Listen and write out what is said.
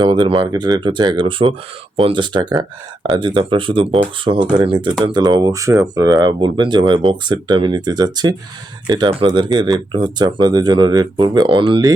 আমাদের মার্কেটের রেট হচ্ছে 1150 টাকা। আর যদি আপনারা শুধু বক্স সহকারে নিতে চান তাহলে অবশ্যই আপনারা বলবেন যে ভাই বক্স সেটটা আমি নিতে চাচ্ছি। এটা আপনাদেরকে রেট হচ্ছে, আপনাদের জন্য রেট পড়বে অনলি।